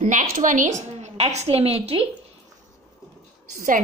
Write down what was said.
Next one is exclamatory.